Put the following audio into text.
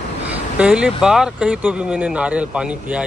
पहली बार कहीं तो भी मैंने नारियल पानी पिया।